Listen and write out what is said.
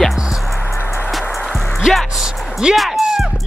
Yes. Yes! Yes!